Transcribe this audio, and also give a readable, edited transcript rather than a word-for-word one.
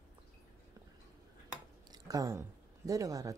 강 내려가라.